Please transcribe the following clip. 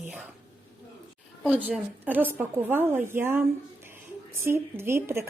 Отже, розпакувала я ці дві прекрасні.